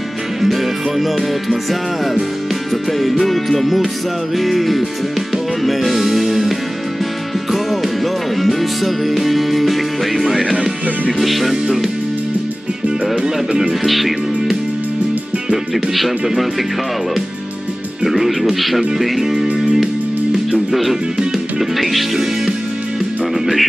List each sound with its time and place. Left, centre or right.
0.4 s music: centre
7.5 s music: centre
10.2 s speech: centre
11.1 s music: centre
13.1 s speech: right
13.8 s music: centre
18.0 s speech: centre
20.5 s speech: centre
21.5 s music: centre
23.4 s speech: centre